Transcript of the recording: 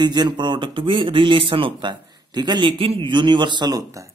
Product भी relation होता है, ठीक है, लेकिन यूनिवर्सल होता है।